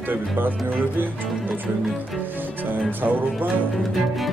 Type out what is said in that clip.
ვხდებით პარტნიორები, ჩვენ და ჩვენი მთავრობა.